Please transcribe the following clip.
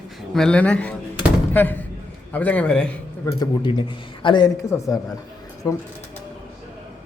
മെല്ലനെ. അപ്പോൾ ചങ്ങ വരെ ഇവിടുത്തെ പൂട്ടിയിട്ട് അല്ല, എനിക്ക് സ്വസ്ഥ പറഞ്ഞാൽ അപ്പം.